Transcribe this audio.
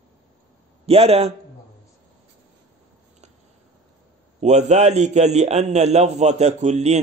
دیارە؟ وذلك لأن لفظة كل.